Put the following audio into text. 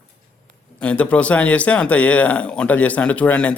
ఎంత ప్రోత్సాహం చేస్తే అంత ఏ వంటలు చేస్తానంటే చూడండి ఎంత.